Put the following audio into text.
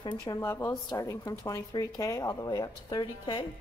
Different trim levels starting from 23K all the way up to 30K.